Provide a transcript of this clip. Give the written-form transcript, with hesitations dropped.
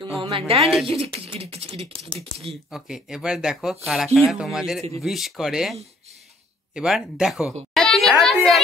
Mom and Dad. ওকে, এবার দেখো কারা কারা তোমাদের উইশ করে। এবার দেখো।